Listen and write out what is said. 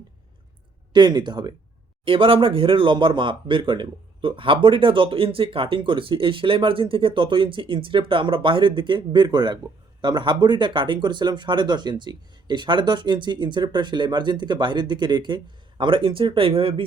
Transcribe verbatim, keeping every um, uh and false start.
টেনে নিতে হবে। এবার আমরা ঘেরের লম্বার মাপ বের করে নেব। তো হাফ বডিটা যত ইঞ্চি কাটিং করেছি এই সেলাই মার্জিন থেকে তত ইঞ্চি ইঞ্চিটেপটা আমরা বাইরের দিকে বের করে রাখবো। তো আমরা হাফ বডিটা কাটিং করেছিলাম সাড়ে দশ ইঞ্চি। এই সাড়ে দশ ইঞ্চি ইঞ্চিটেপটা সেলাই মার্জিন থেকে বাইরের দিকে রেখে আমরা ইঞ্চিটেপটা এইভাবে।